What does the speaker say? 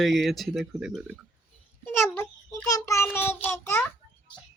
হয়ে গিয়েছে, দেখো দেখো দেখো। এটা বানিয়ে।